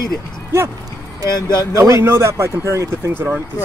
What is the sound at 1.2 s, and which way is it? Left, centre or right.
Speech, left.